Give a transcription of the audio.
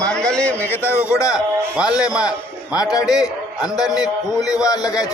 మంగలి మిగతావి కూడా వాళ్ళే మాట్లాడి అందరినీ కూలి వాళ్ళగా.